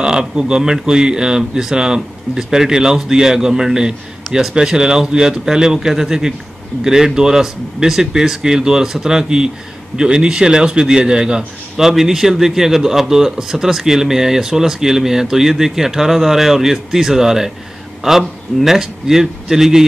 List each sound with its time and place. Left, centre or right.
0.0 s speech: centre